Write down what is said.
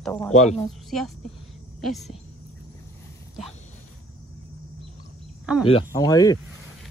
¿Cuál? Lo ensuciaste. Ese. Ya. Vámonos. Mira, vamos ahí.